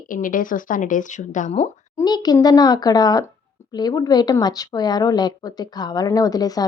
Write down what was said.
ఎన్ని డేస్ వస్తే అన్ని డేస్ చూద్దాము. కిందన అక్కడ ప్లైవుడ్ వేయటం మర్చిపోయారో లేకపోతే కావాలనే వదిలేసారో.